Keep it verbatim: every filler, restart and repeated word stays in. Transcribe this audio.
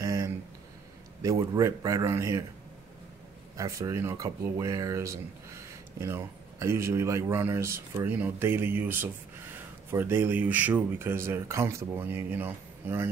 And they would rip right around here after, you know, a couple of wears. And, you know, I usually like runners for, you know, daily use of, for a daily use shoe because they're comfortable and, you, you know, you're on